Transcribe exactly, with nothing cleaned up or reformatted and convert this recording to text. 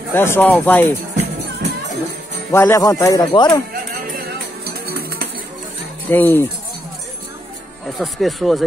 O pessoal vai, vai levantar ele agora. Tem essas pessoas aí.